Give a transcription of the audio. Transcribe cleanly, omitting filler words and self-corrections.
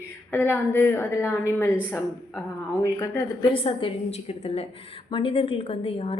அதெல்லாம் வந்து அதெல்லாம் அனிமல்ஸ், அவங்களுக்கு வந்து அது பெருசாக தெரிஞ்சிக்கிறதில்ல. மனிதர்களுக்கு வந்து யாரும்.